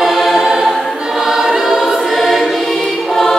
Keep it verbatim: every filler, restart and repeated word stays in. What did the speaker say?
Narození.